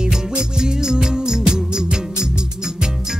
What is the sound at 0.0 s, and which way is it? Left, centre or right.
Music, right.